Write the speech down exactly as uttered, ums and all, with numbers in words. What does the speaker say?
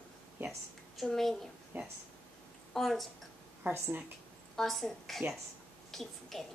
Yes. Germanium. Yes. Arsenic. Arsenic. Arsenic. Yes. Keep forgetting.